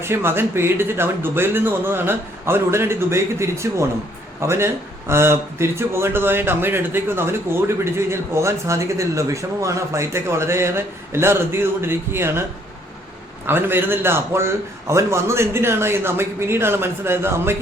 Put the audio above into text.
പക്ഷേ മകൻ പേടിച്ചിട്ട് അവൻ ദുബൈയിൽ നിന്ന് വന്നതാണ്. അവൻ ഉടനടി ദുബൈക്ക് തിരിച്ചു പോകണം. അവന് തിരിച്ചു പോകേണ്ടതായിട്ട് അമ്മയുടെ അടുത്തേക്ക് വന്ന് അവന് കോവിഡ് പിടിച്ചു കഴിഞ്ഞാൽ പോകാൻ സാധിക്കത്തില്ലല്ലോ, വിഷമമാണ്. ഫ്ലൈറ്റൊക്കെ വളരെയേറെ എല്ലാം റദ്ദ് ചെയ്തുകൊണ്ടിരിക്കുകയാണ്. അവൻ വരുന്നില്ല. അപ്പോൾ അവൻ വന്നത് എന്തിനാണ് എന്ന് അമ്മയ്ക്ക് പിന്നീടാണ് മനസ്സിലായത്. അമ്മയ്ക്ക്.